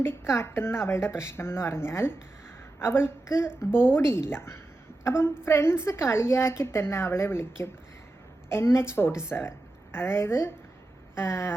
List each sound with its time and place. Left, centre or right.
0.0 s a woman's voice: left